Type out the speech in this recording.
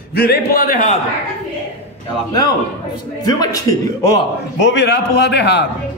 Virei pro lado errado. Não, filma aqui. Ó, vou virar pro lado errado.